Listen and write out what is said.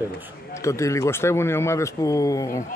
Το ότι λιγοστεύουν οι ομάδες που